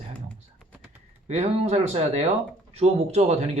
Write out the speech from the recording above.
형용사. 왜 형용사를 써야 돼요? 주어 목적어가 되는 게.